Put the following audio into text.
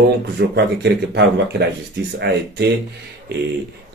Donc, je crois que quelque part, on voit que la justice a été